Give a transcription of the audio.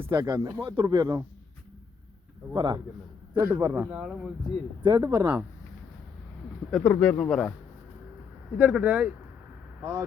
ആക്കാന്ന്. എത്ര റുപ്യ തരണം പറ. ചേട്ട് പറഞ്ഞ, ചേട്ട് പറഞ്ഞ, എത്ര റുപ്യ തരണം പറ. ഇതെടുക്കട്ടെ.